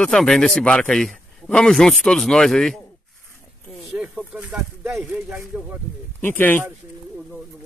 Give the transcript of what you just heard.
Também nesse barco aí. Vamos juntos, todos nós aí. Se ele for candidato 10 vezes, ainda eu voto nele. Em quem? No.